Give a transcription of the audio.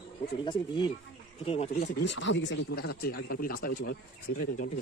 ও cherry গাছের বিল থেকে cherry গাছের বিল সাদা হয়ে গেছে একদম পুরো দেখা যাচ্ছে। আর তারপরে রাস্তায় হয়েছে সেন্টারে জল।